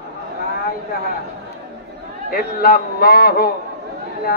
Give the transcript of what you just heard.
লা ইলাহা ইল্লাল্লাহু।